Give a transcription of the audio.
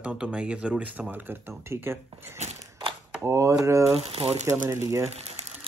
हूँ तो मैं ये ज़रूर इस्तेमाल करता हूँ, ठीक है। और क्या मैंने लिया है?